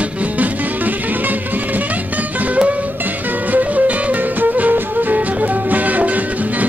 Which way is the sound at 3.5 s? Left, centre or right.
Right.